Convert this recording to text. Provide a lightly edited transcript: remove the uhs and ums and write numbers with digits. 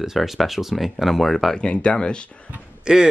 It's very special to me and I'm worried about it getting damaged.